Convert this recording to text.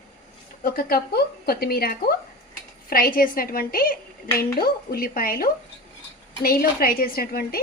ఒక cup కొత్తిమీరకు, fry చేసినటువంటి 2 ఉల్లిపాయలు, నెయ్యిలో ఫ్రై చేసినటువంటి.